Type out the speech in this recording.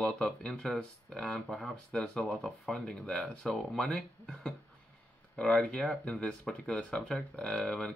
Lot of interest and perhaps there's a lot of funding there. So money right here in this particular subject, when